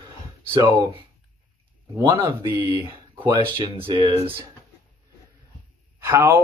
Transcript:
So one of the questions is, how